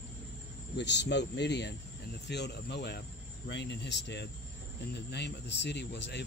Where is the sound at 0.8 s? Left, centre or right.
Left.